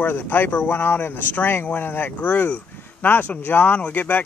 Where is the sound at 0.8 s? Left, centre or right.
Left.